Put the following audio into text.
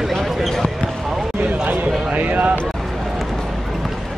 係啊。